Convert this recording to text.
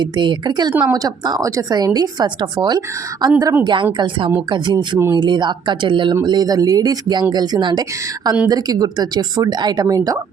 అయితే ఎక్కడికి వెళ్తున్నామో చెప్తా, వచ్చేసేయండి. First of all అందరం గ్యాంగ్ కలిసాము, కజిన్స్ లేదా అక్క చెల్లెలు లేదా లేడీస్ గ్యాంగ్ కలిసిందంటే అందరికీ గుర్తొచ్చే ఫుడ్ ఐటమ్ ఏంటో.